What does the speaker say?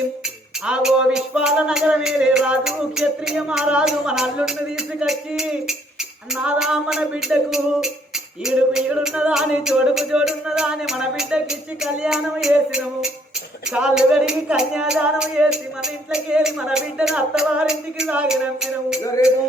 ఆగో విశ్వాల నగరమేలే రాజు క్షత్రియ మహారాజు మన అల్లుణ్ణి తీసుకొచ్చి నాదా మన బిడ్డకు ఈడుకు ఈడున్నదా అని జోడుకు జోడున్నదా అని మన బిడ్డకిచ్చి కళ్యాణం చేసినము. కాళ్ళు కడిగి కన్యాదానం చేసి మన ఇంట్లోకేలి మన బిడ్డను అత్తవారింటికి సాగనంపినము.